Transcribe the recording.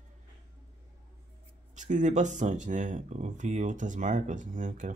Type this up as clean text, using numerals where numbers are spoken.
Pesquisei bastante, né? Eu vi outras marcas, né? Quero